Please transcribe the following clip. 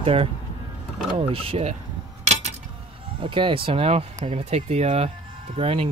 There. Holy shit. Okay, so now we're gonna take the grinding